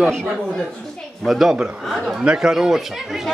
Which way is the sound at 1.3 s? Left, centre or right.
Centre.